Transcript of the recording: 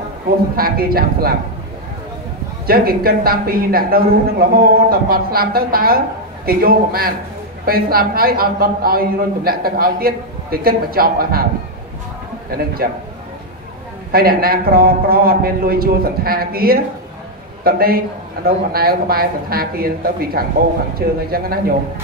ព្រោះសណ្ឋាគារចាំស្លាប់។ អញ្ចឹងគេគិតតាំងពីអ្នកនៅរស់ហ្នឹងរហូតដល់គាត់ស្លាប់ទៅ តើគេយកប្រមាណ ពេលស្លាប់ហើយឲ្យដុតឲ្យរុញទម្លាក់ទឹកឲ្យទៀត គេគិតមកចប់ឲ្យហើយ អាហ្នឹងអញ្ចឹង។ ហើយអ្នកណាក្រក្រអត់មានលុយជួលសណ្ឋាគារ ទៅដេកអនុកណែលក្បែរសណ្ឋាគារទៅ ពីខាងបូងខាងជើងអីចឹងណាញោម។